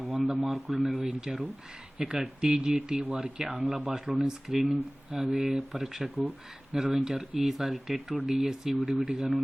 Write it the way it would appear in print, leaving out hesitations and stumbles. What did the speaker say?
100 మార్కులు నిర్వహించారు. ఇక టీజీటీ వారికి ఆంగ్ల భాషలోని స్క్రీనింగ్ పరీక్షకు నిర్వహించారు. ఈసారి టెట్, డిఎస్సి విడివిడిగాను.